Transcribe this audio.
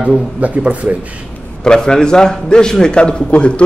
Daqui para frente. Para finalizar, deixe um recado para o corretor.